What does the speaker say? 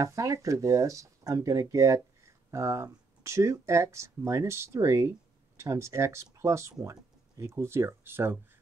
I factor this, I'm going to get 2x minus 3 times x plus 1 equals 0. So